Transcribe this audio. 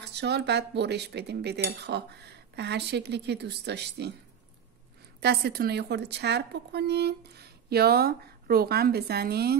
یخچال، بعد برش بدین به دلخواه، به هر شکلی که دوست داشتین. دستتون رو یه خورده چرب بکنین یا روغن بزنین.